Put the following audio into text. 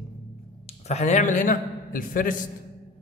فهنعمل هنا ال first.